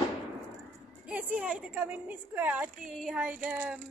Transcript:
Daisy hayde kamin misku ati hayde.